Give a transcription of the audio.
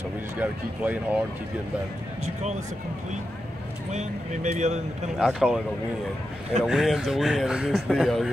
So we just got to keep playing hard and keep getting better. Did you call this a complete win? I mean, maybe other than the penalties? I call it a win, and a win's a win in this deal.